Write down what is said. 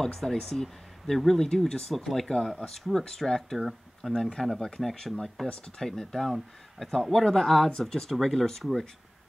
Plugs that I see, they really do just look like a screw extractor and then kind of a connection like this to tighten it down. I thought, what are the odds of just a regular screw